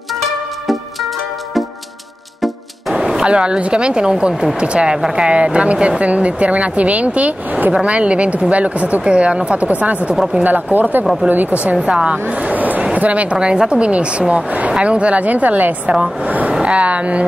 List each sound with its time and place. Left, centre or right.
2.9 s a sound: centre
3.3 s a woman's voice: right
11.6 s speech: right
15.9 s a woman's voice: right